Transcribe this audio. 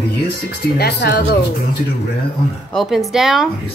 The year 1607, That's how it goes. Granted a rare honor. Opens down.